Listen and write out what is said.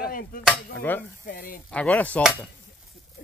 Agora solta.